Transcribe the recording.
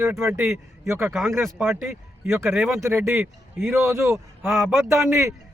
ఈ యొక్క కాంగ్రెస్ పార్టీ, ఈ యొక్క రేవంత్ రెడ్డి ఈరోజు ఆ అబద్ధాన్ని